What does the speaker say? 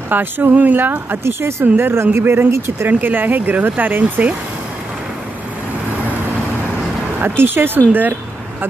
पार्श्वभूमीला अतिशय सुंदर रंगीबेरंगी चित्रण केले आहे ग्रह ताऱ्यांचे. अतिशय सुंदर.